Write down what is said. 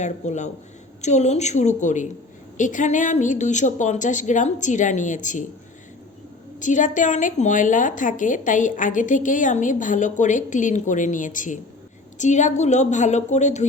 পোলাও। চলুন শুরু করি। এখানে আমি 250 গ্রাম চিড়া নিয়েছি। চিড়াতে অনেক ময়লা থাকে, তাই আগে থেকেই আমি ভালো করে ক্লিন করে নিয়েছি। চিড়াগুলো ভালো করে ধুয়ে।